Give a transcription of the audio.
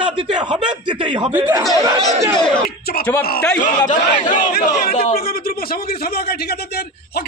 দিতে হবে, দিতেই হবে। জবাব চাই, জবাব। প্রকল্পের দ্রব্য সামগ্রী সরবরাহকারী ঠিকাদারদের।